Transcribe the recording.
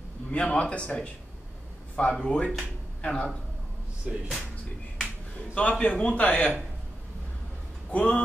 Minha nota é 7. Fábio 8, Renato 6. 6. Então a pergunta é: